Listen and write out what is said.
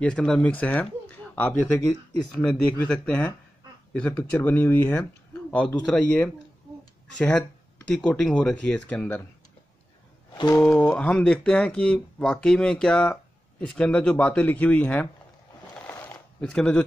ये इसके अंदर मिक्स है। आप जैसे कि इसमें देख भी सकते हैं, इसमें पिक्चर बनी हुई है और दूसरा ये शहद की कोटिंग हो रखी है इसके अंदर। तो हम देखते हैं कि वाकई में क्या इसके अंदर जो बातें लिखी हुई हैं, इसके अंदर जो